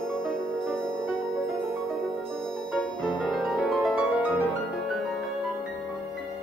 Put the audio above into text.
(no speech)